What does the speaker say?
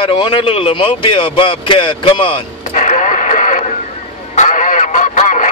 Honolulu, Mobile, Bobcat, come on.